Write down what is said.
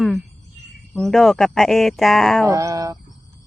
ลุงโดกับอาเอเจ้า ครับ